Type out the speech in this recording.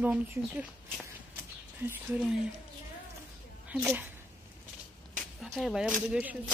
Dondu çünkü. Hiç göremiyorum. Hadi. Bay bay, burada görüşürüz.